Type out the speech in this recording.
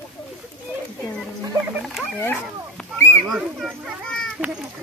Yes.